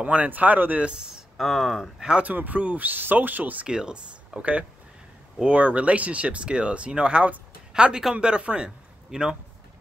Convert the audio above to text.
I want to entitle this, How to Improve Social Skills, okay? Or relationship skills, you know, how to become a better friend, you know?